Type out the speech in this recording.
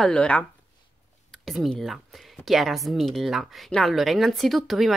Allora, Smilla. Chi era Smilla? No, allora, innanzitutto, prima